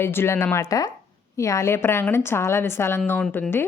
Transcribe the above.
వైద్యులు అన్నమాట. ఈ ఆలయ ప్రాంగణం చాలా విశాలంగా ఉంటుంది.